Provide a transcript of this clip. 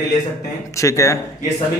ले सकते हैं। ठीक है। ये सभी।